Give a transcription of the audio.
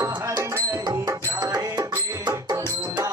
बाहर नहीं जाएंगे, कोरोना।